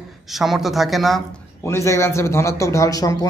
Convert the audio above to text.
সামর্থ্য থাকে না। 19 দাগের অ্যান্সার হবে ধনাত্মক ঢাল সম্পন্ন।